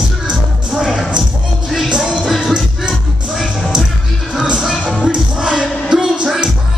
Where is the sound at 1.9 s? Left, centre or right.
Right.